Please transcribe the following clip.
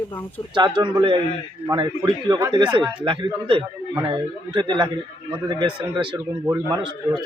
চারজন বলে এই মানে খড়ি ক্রিয়া করতে গেছে লাকড়ি তুলতে, মানে উঠেতে লাকড়ি মধ্যে গ্যাস সিলিন্ডার, সেরকম গরিব মানুষ।